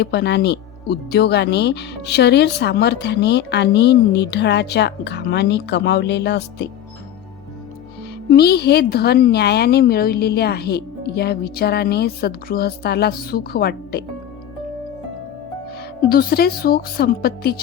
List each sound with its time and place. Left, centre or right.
0.0 s speech: left
8.3 s speech: left
16.0 s speech: left